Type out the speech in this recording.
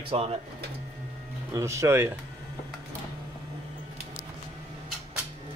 On it. I'll show you.